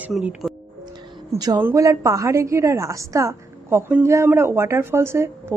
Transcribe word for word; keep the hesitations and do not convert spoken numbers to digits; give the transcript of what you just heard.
Minute. জঙ্গল আর পাহাড়ে ঘেরা রাস্তা, কখন যে আমরা ওয়াটারফলসে।